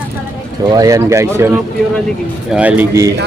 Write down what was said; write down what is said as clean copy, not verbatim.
So ayan guys, yung aligi.